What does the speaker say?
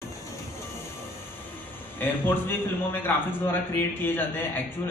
Airports भी फिल्मों में ग्राफिक्स द्वारा क्रिएट किए जाते हैं। एक्चुअल।